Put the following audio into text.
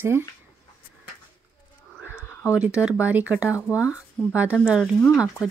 और इधर बारीक कटा हुआ बादाम डाल रही हूँ। आपको।